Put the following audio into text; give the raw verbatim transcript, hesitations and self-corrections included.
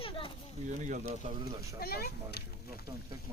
Bu yeni geldi, atabilir de aşağı. Atmasın bari şey. Uzaktan çekme.